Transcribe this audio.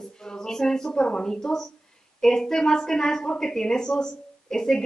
Los dos se ven súper bonitos. Este más que nada es porque tiene ese.